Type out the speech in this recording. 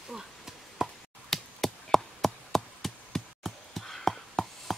Ủa.